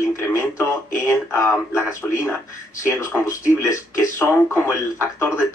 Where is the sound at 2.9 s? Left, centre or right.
Left.